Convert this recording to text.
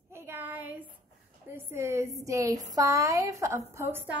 Hey guys, this is day 5 of post-op.